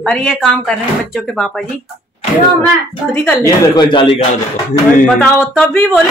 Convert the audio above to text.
और ये काम कर रहे हैं बच्चों के पापा जी, खुद ही कर ले। ये देखो जाली गाड़ देखो, बताओ तभी बोले।